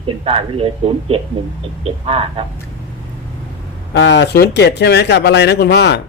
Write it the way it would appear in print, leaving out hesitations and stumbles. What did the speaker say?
เส้นใต้ไว้เลย071775ครับ 07ใช่ไหมกับอะไรนะคุณพ่อ